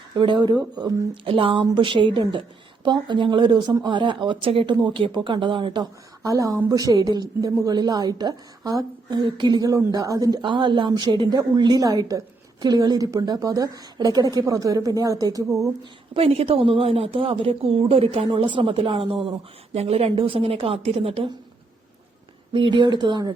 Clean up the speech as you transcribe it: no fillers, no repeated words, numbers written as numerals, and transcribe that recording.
ഇവിടെ ഒരു lamp shade ഉണ്ട്. അപ്പോൾ ഞങ്ങളൊരു ദിവസം ഒച്ച കേട്ട് നോക്കിയപ്പോൾ കണ്ടതാണ് കേട്ടോ. ആ ലാമ്പ് ഷെയ്ഡിന്റെ മുകളിലായിട്ട് ആ കിളികളുണ്ട്. അതിന്റെ ആ ലാമ്പ് ഷെയ്ഡിന്റെ ഉള്ളിലായിട്ട് കിളികൾ ഇരിപ്പുണ്ട്. അപ്പോൾ അത് ഇടയ്ക്കിടയ്ക്ക് പുറത്തു വരും, പിന്നെ അകത്തേക്ക് പോകും. അപ്പോൾ എനിക്ക് തോന്നുന്നു അതിനകത്ത് അവർ കൂടൊരുക്കാനുള്ള ശ്രമത്തിലാണെന്ന് തോന്നുന്നു. ഞങ്ങൾ 2 ദിവസം ഇങ്ങനെ കാത്തിരുന്നിട്ട് വീഡിയോ എടുത്തതാണ്.